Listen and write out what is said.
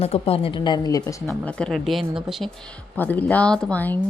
എന്നൊക്കെ പറഞ്ഞിട്ടുണ്ടായിരുന്നില്ലേ. പക്ഷെ നമ്മളൊക്കെ റെഡിയായി നിന്നു. പക്ഷേ പതിവില്ലാത്ത ഭയങ്കര.